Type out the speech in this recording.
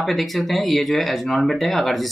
पे देख सकते हैं ये जो है एक्नॉलेजमेंट है। अगर जिस